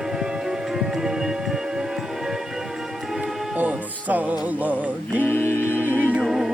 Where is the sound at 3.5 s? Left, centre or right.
Right.